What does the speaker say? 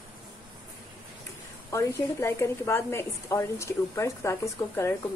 Orange shade apply करने के बाद मैं इस ऑरेंज के ऊपर ताकि इसको कलर को।